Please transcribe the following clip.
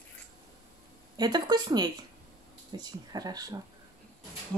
Это вкусней. Очень хорошо.